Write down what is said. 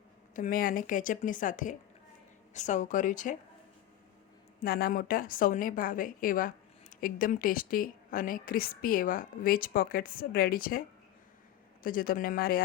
તો મેં આને કેચઅપની સાથે સર્વ કર્યું છે. નાના મોટા સૌને ભાવે એવા એકદમ ટેસ્ટી અને ક્રિસ્પી એવા veg pockets ready છે. તો જો તમને મારે